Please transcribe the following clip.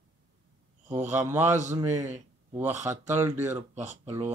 خو غماز مې وختل ډېر په خپلوانو.